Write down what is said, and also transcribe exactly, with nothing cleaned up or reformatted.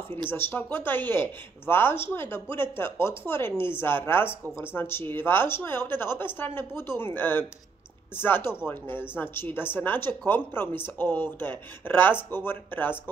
Ili za šta god da je. Važno je da budete otvoreni za razgovor. Znači, važno je ovdje da obe strane budu e, zadovoljne, znači da se nađe kompromis ovdje. Razgovor, razgovor.